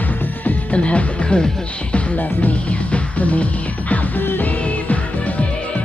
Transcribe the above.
And have the courage to love me for me. I believe.